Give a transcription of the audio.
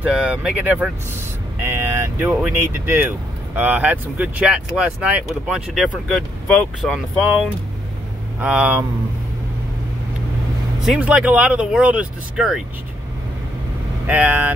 To make a difference and do what we need to do. Had some good chats last night with a bunch of different good folks on the phone. Seems like a lot of the world is discouraged. And